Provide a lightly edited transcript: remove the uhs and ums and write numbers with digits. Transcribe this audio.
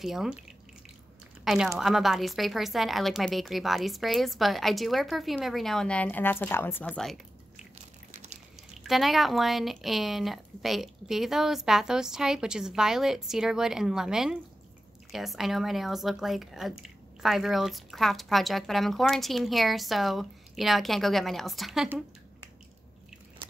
Perfume. I know, I'm a body spray person. I like my bakery body sprays, but I do wear perfume every now and then, and that's what that one smells like. Then I got one in Bathos type, which is violet, cedarwood, and lemon. Yes, I know my nails look like a 5-year-old's craft project, but I'm in quarantine here, so, you know, I can't go get my nails done.